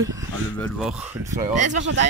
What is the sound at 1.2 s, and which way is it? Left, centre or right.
Speech, centre.